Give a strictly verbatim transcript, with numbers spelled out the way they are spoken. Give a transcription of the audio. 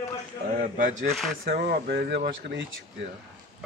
Ee, ben C H P sevmem ama belediye başkanı iyi çıktı ya.